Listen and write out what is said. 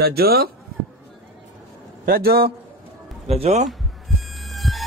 रज्जो, रज्जो, रज्जो।